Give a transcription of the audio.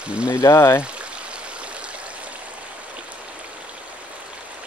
Then they die.